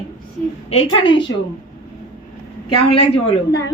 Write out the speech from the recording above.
এইখানে এসো, কেমন লাগছে বলো?